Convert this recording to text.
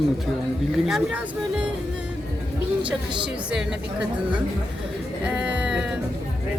Anlatıyor yani bildiğimiz Yani biraz böyle bilinç akışı üzerine bir kadının.